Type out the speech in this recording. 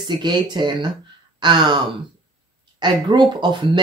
Investigating a group of men.